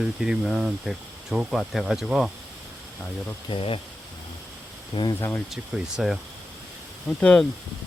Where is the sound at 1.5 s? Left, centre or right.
Centre.